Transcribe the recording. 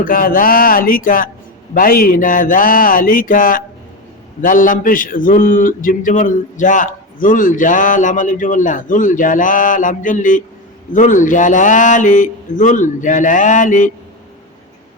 কাযালিকা বাইনা যালিকা। দাল লাম পেশ যুল, জিম জবর জা, যুল জা, লাম আলিফ জবর লা, যুল জালা, লাম জল্লি, যুল জালালি, যুল জালালি।